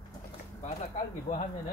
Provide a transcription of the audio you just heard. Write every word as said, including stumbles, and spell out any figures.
마사 깔기 뭐 하면은.